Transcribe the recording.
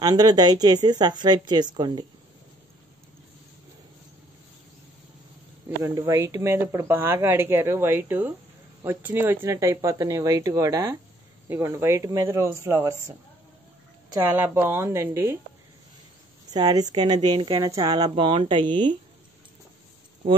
అందరూ దయచేసి సబ్స్క్రైబ్ చేసుకోండి. ఇదిగోండి వైట్ మీద ఇప్పుడు బాగా అడిగారు, వైట్ వచ్చినట్టు అయిపోతున్నాయి వైట్ కూడా. ఇదిగోండి వైట్ మీద రోజ్ ఫ్లవర్స్ చాలా బాగుందండి. శారీస్కైనా దేనికైనా చాలా బాగుంటాయి.